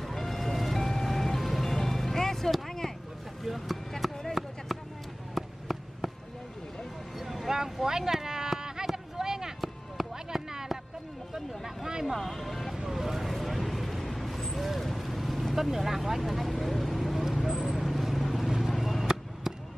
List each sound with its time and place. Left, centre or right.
0.0 s music: centre
3.4 s vehicle: centre
4.0 s a sound: centre
4.7 s basketball bounce: centre
5.3 s a sound: centre
7.2 s a sound: centre
12.3 s music: centre
12.7 s vehicle: centre
18.5 s vehicle: centre